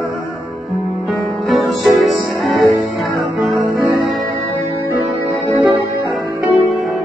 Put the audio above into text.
Eu sei a marea.